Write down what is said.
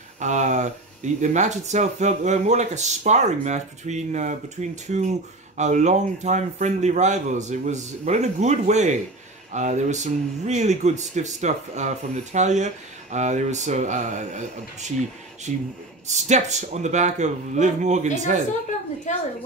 The match itself felt more like a sparring match between two long-time friendly rivals. It was, but in a good way. There was some really good stiff stuff from Natalya. There was she stepped on the back of Liv Morgan's head. And also about Natalya.